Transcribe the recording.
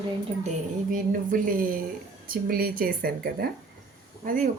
ఏంటంటే ఇవి నువ్వులి చిమ్మిలి చేశాను కదా, అది.